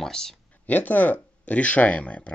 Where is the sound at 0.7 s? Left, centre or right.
Left.